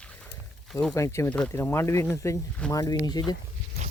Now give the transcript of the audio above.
તો એવું કંઈક છે મિત્રો અત્યારે માંડવીનું છે, માંડવીની છે.